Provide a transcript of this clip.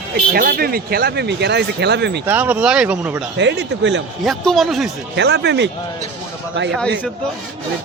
খেলা প্রেমিক, খেলা প্রেমিক, এরা হইছে খেলা প্রেমিক। তা আমরা তো জায়গায় পাবো না বেটা। এইটাই তো কইলাম। এত মানুষ হইছে। খেলা প্রেমিক ভাই আপনি। আইছে তো।